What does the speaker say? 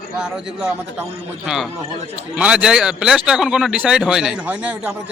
বা আরও যেগুলো আমাদের টাউনের মধ্যে বড় হল আছে। মানে যে প্লেসটা এখন কোনো ডিসাইড হয়নি। হয় না, ওটা আমরা।